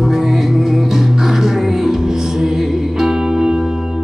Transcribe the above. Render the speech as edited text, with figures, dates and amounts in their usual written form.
Crazy.